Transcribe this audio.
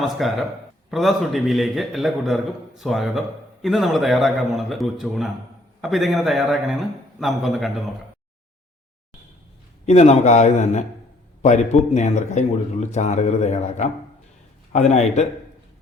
നമസ്കാരം, പ്രതാസ് ടിവിയിലേക്ക് എല്ലാ കൂട്ടുകാർക്കും സ്വാഗതം. ഇന്ന് നമ്മൾ തയ്യാറാക്കാൻ പോണത് ഉച്ചയൂണാണ്. അപ്പോൾ ഇതെങ്ങനെ തയ്യാറാക്കണമെന്ന് നമുക്കൊന്ന് കണ്ടു നോക്കാം. ഇന്ന് നമുക്ക് ആദ്യം തന്നെ പരിപ്പും നേന്ത്രക്കായും കൂടിയിട്ടുള്ള ചാറുകറി തയ്യാറാക്കാം. അതിനായിട്ട്